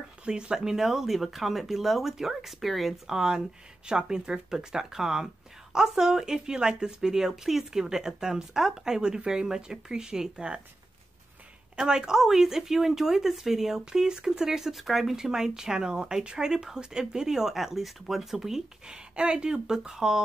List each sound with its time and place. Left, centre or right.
0.2 s speech: centre
3.1 s speech: centre
11.7 s speech: centre
15.1 s speech: centre